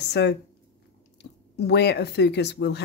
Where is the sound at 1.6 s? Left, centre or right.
Left.